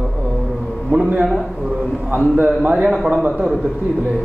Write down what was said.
ஒரு முழுமையான ஒரு அந்த மாதிரியான படம் பார்த்த ஒரு திருப்தி இதில்.